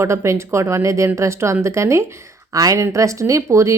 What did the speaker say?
పెంచుకోవడం అనేది ఇంట్రెస్ట్. అందుకని ఆయన ఇంట్రెస్ట్ని పూరి.